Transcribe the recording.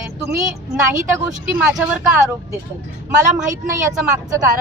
तुम्ही नाही त्या गोष्टी माझ्यावर का आरोप देतात? मला माहीत नाही याचं मागचं कारण.